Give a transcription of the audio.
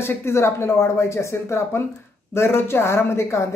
शक्ती जर आपल्याला वाढवायची असेल तर आपण दररोजच्या आहारामध्ये कांदे.